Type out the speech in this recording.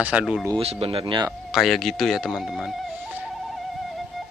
Masa dulu sebenarnya kayak gitu ya teman-teman.